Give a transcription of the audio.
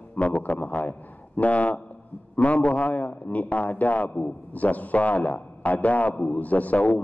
Mambo kama haya, na mambo haya ni adabu za swala, adabu za saumu.